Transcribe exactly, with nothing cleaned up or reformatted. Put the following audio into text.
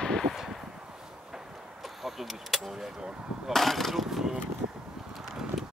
I've done this before, yeah, go on. I've done this before.